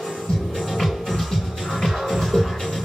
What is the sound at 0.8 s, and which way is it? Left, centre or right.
Music, centre.